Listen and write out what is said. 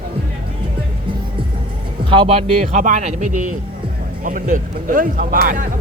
เข้าบอลดีเข้าบ้านอาจจะไม่ดี เพราะมันดึกมันดึกเข้าบ้าน